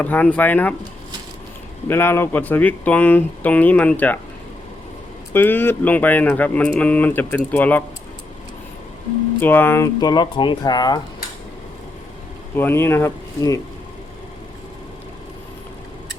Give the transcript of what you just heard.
พานไฟนะครับ เวลาเรากดสวิตช์ตรงนี้มันจะ ปื๊ดลงไปนะครับ มันจะเป็นตัวล็อก ตัวล็อกของขา ตัวนี้นะครับ นี่